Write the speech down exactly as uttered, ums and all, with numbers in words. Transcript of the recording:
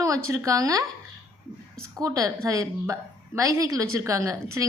வச்சுருக்காங்க, scooter, sorry, bicycle வச்சுருக்காங்க. சரிங்க.